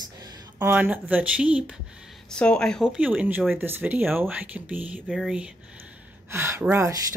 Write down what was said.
On the cheap. So I hope you enjoyed this video. I can be very rushed.